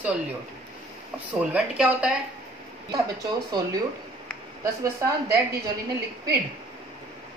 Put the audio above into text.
Solute. अब solvent क्या होता है बच्चों? Solute the substance that dissolve in a liquid.